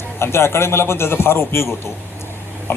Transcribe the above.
आणि त्या अकॅडमीला पण त्याचा फार उपयोग होतो.